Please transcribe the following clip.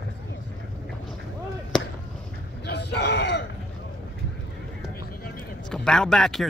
Yes, sir! Let's go battle back here.